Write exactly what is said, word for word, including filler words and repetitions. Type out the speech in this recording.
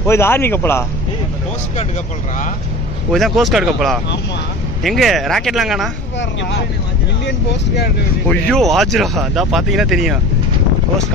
ஓ, இது army கப்பலா? Cost card கப்பல்ரா. ஓ, இதான் cost card கப்பலா? ஆமா. எங்க ராக்கெட்லாம் காணா? Indian coast guard. ஐயோ ஆஜ்ரா, அதான் பார்த்தீங்கன்னா தெரியும். கோஸ்ட்.